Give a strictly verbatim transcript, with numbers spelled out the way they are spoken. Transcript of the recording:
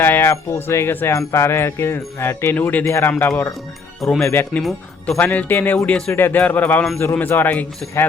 পৌঁছে গেছে। এখন তারে ট্রেনে উঠে দিয়ে আর আমরা আবার রুমে ব্যাক নিমু। তো ফাইনাল ট্রেনে উঠিয়ে সুইটে দেওয়ার পরে ভাবলাম যে রুমে যাওয়ার আগে কিছু খাওয়া।